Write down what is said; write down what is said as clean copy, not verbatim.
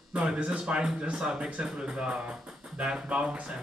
No, this is fine. Just mix it with that bounce and.